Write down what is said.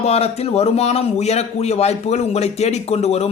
வியாபாரத்தில் வருமானம் உயரக்கூடிய வாய்ப்புகள் உங்களை தேடிக்கொண்டு வரும்.